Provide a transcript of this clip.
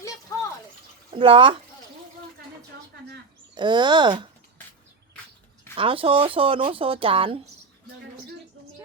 เรียกพ่อเลย เหรอ เออ เอาโชว์โชว์หนูโชว์จาน